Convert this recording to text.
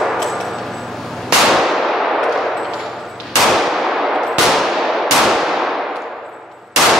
(no speech)